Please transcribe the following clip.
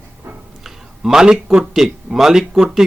মালিক কর্তৃক।